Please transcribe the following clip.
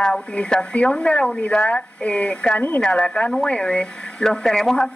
Utilización de la unidad canina, la K9, los tenemos.